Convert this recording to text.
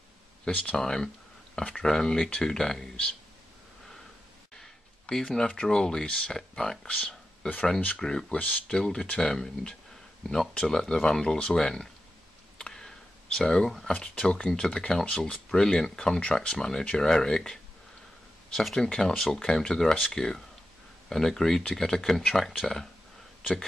This time after only 2 days. Even after all these setbacks, the Friends group were still determined not to let the vandals win. So, after talking to the council's brilliant contracts manager, Eric, Sefton Council came to the rescue and agreed to get a contractor to